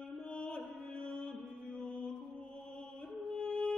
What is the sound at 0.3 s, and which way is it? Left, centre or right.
Mantra, left.